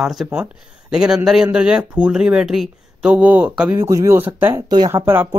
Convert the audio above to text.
से पहुंच, लेकिन अंदर ही अंदर जो है फूल रही बैटरी, तो वो कभी भी कुछ भी हो सकता है। तो यहाँ पर आपको।